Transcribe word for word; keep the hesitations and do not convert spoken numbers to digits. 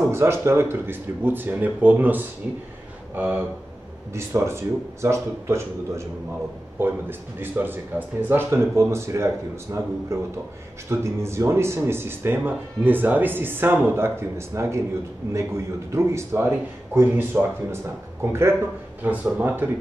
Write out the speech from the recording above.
Zašto elektrodistribucija ne podnosi a, distorziju, zašto, to ćemo da dođemo malo pojma distorzije kasnije, zašto ne podnosi reaktivnu snagu, je upravo to, što dimenzionisanje sistema ne zavisi samo od aktivne snage, ni od, nego i od drugih stvari koje nisu aktivna snaga. Konkretno, transformatori.